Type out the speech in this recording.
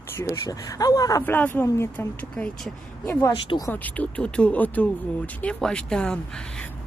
Cieszę. Ała, wlazło mnie tam, czekajcie. Nie właź tu, chodź, tu, tu, tu, o tu chodź, nie właź tam.